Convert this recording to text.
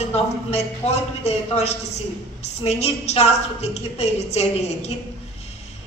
Нов кмет, който и да е той, ще си смени част от екипа или целия екип.